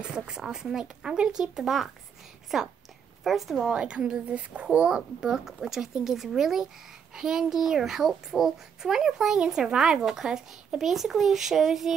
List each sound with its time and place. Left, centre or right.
0.1 s a child's voice: centre
3.7 s a child's voice: centre